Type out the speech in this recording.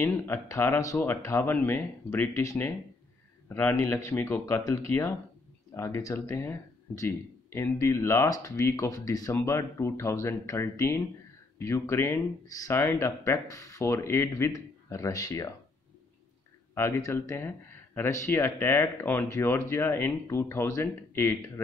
इन 1858 में ब्रिटिश ने रानी लक्ष्मी को कत्ल किया। आगे चलते हैं जी। In the last week of December 2013 Ukraine signed a pact for aid with Russia. आगे चलते हैं। Russia attacked on Georgia in 2008।